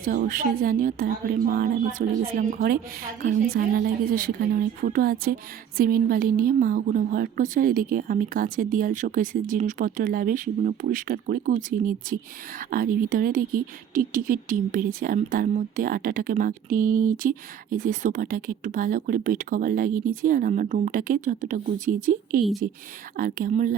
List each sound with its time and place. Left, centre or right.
0.0 s speech: right